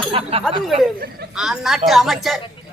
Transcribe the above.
அதுவும் கிடையாது. அந்நாட்டு அமைச்சர்.